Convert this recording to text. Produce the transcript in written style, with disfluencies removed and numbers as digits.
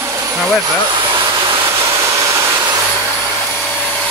However,